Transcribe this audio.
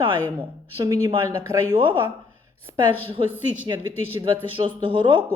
Пам'ятаємо, що мінімальна крайова з 1 січня 2026 року.